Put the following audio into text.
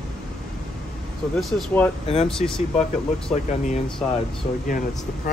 So this is what an MCC bucket looks like on the inside. So again, it's the